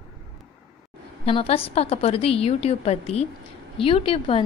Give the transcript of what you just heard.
நம்ம ஃபஸ்ட் பார்க்க போகிறது யூடியூப் பற்றி. யூடியூப்.